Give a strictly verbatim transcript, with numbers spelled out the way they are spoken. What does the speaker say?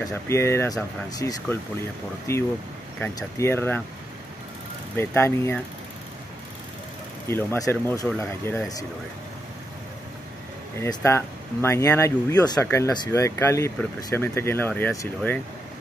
Casa Piedra, San Francisco, el Polideportivo, Cancha Tierra, Betania y lo más hermoso, la Gallera de Siloé. En esta mañana lluviosa acá en la ciudad de Cali, pero especialmente aquí en la barriada de Siloé.